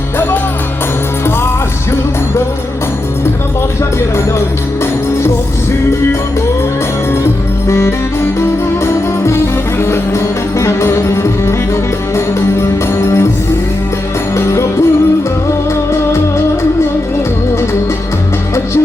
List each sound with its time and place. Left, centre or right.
7.7 s music: left
14.3 s music: left